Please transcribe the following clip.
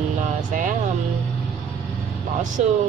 Mình sẽ bỏ xương.